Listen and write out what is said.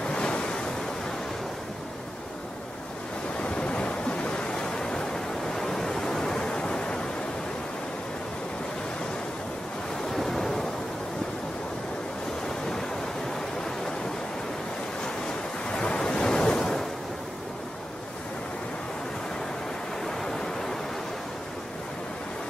(no speech)